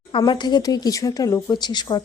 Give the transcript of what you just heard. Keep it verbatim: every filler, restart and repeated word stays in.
আমার থেকে তুই কিছু একটা লুকোচ্ছিস কথা।